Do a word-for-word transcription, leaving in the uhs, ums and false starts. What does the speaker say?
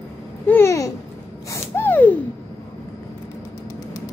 Hmm. Hmm.